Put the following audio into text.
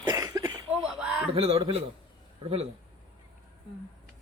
ও বাবা, ওটা ফেলে দাও, ওটা ফেলে দাও, ওটা ফেলে দাও।